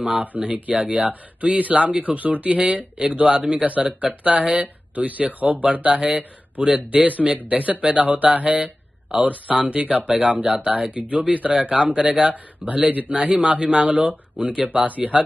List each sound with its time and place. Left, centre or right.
0.0 s speech: right
2.6 s speech: centre
3.6 s speech: right
7.4 s speech: right